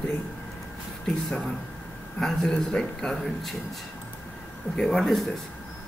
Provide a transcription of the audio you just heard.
357. Answer is right, color will change. Okay, what is this?